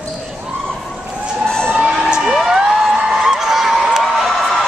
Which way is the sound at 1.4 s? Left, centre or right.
Centre.